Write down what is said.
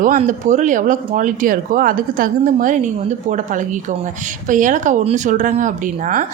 அந்த பொருள் எவ்வளோ குவாலிட்டியாக இருக்கோ அதுக்கு தகுந்த மாதிரி நீங்கள் வந்து போட பழகிக்கோங்க. இப்போ ஏலக்காய் ஒன்று சொல்கிறாங்க அப்படின்னா.